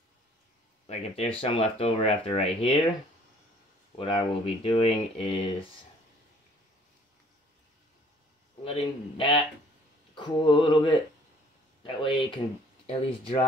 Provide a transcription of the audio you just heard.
Like if there's some left over after right here, what I will be doing is letting that cool a little bit. That way it can at least dry.